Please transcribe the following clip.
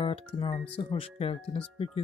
Kanalımıza hoş geldiniz. Bugün